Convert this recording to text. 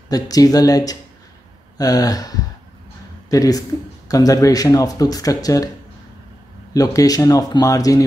The chisel edge, there is conservation of tooth structure, location of margin.